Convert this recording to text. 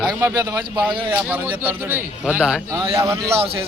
మా పెద్ద మంచి బాగా వ్యాపారం చేస్తాడు చూడు. వద్దా? వ్యాపారం లాభం.